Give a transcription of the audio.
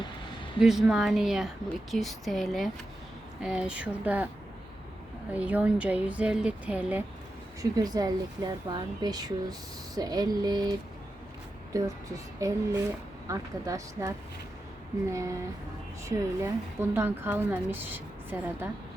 Güzmaniye bu 200 TL. Şurada yonca 150 TL. Şu güzellikler var. 550, 450 arkadaşlar. Şöyle bundan kalmamış serada.